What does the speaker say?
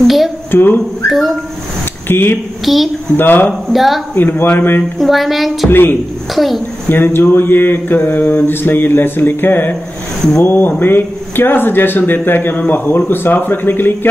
Give to keep the environment clean. Clean. यानी जो ये जिसने ये लेसन लिखा है वो हमें क्या सजेशन देता है कि हमें माहौल को साफ रखने के लिए क्या।